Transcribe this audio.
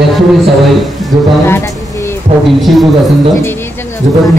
Actor हिसाबै गोबां फाव दिन्थिबोगासिनो दं। दिनैनि जोङो जोबोद।